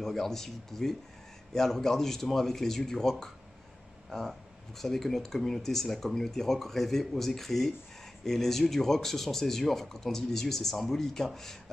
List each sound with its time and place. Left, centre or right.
0.0 s speech: centre